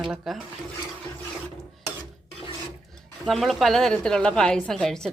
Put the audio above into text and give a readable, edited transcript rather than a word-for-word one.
ഇളക്കാം. നമ്മൾ പലതരത്തിലുള്ള പായസം കഴിച്ചിട്ടുണ്ട്.